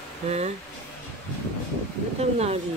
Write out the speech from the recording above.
Ha? Gutom na.